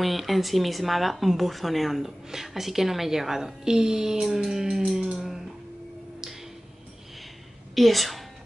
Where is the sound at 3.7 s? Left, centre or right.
Right.